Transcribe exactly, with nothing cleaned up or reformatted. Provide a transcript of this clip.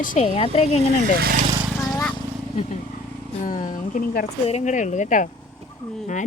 പക്ഷേ യാത്രയൊക്കെ എങ്ങനെയുണ്ട്? ആ, നമുക്കിനി കുറച്ച് ദൂരം കൂടെ ഉള്ളൂ കേട്ടോ.